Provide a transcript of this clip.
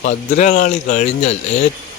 ഭദ്രകാളി കഴിഞ്ഞാൽ.